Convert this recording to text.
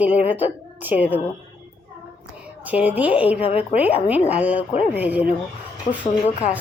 তেলের ভেতর ছেড়ে দেবো। ছেড়ে দিয়ে এইভাবে করেই আমি লাল লাল করে ভেজে নেব। খুব সুন্দর।